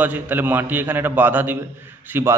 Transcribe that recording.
আছে, তাহলে মাটি এখানে একটা বাধা দিবে, সেই বাধা।